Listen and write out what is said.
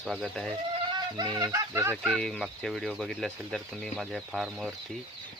स्वागत आहे. आणि जसं की मागच्या व्हिडिओ बघितला असेल तर तुम्ही माझ्या फार्मवरती.